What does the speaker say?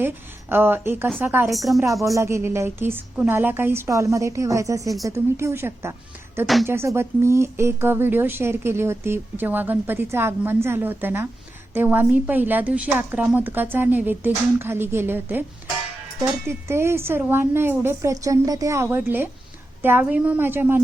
एक असा कार्यक्रम राबवला गेलेला आहे की कुणाला काही स्टॉलमध्ये ठेवायचं असेल तर तुम्ही ठेवू शकता. तर तुमच्यासोबत मी एक व्हिडिओ शेअर केली होती, जेव्हा गणपतीचं आगमन झालं होतं ना, तेव्हा मी पहिल्या दिवशी 11 मोदकाचा नैवेद्य घेऊन खाली गेले होते. तर तिथे सर्वांना एवढे प्रचंड ते आवडले. त्यावेळी मग माझ्या